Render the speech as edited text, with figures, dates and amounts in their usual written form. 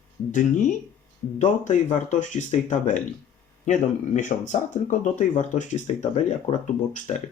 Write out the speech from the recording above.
dni do tej wartości z tej tabeli. Nie do miesiąca, tylko do tej wartości z tej tabeli, akurat tu było 4.